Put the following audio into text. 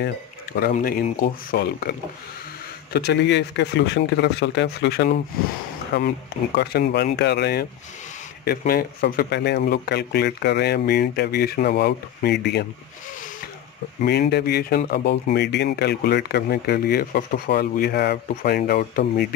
हैं और हमने इनको सॉल्व करना। तो चलिए इसके सोल्यूशन की तरफ चलते हैं। सोल्यूशन हम क्वेश्चन 1 कर रहे हैं। इसमें सबसे पहले हम लोग कैलकुलेट कर रहे हैं mean deviation about median। Mean deviation about median calculate करने के लिए first of all we have to find out the median।